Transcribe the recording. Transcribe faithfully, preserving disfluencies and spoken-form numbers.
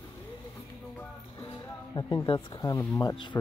I think that's kind of much for